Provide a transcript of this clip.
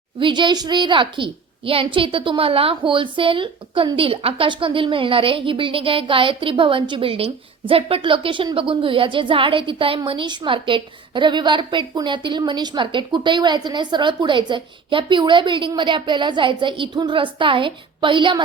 विजयश्री राखी यांच्या इथं तुम्हाला होलसेल कंदील, आकाश कंदील मिळणार आहे. ही बिल्डिंग आहे गायत्री भवनची बिल्डिंग. झटपट लोकेशन बघून घेऊया. जे झाड आहे तिथं आहे मनीष मार्केट, रविवार पेठ, पुण्यातील मनीष मार्केट. कुठेही वळायचं नाही, सरळ पुढे यायचं. ह्या पिवळ्या बिल्डिंगमध्ये आपल्याला जायचं. इथून रस्ता आहे पहिल्या.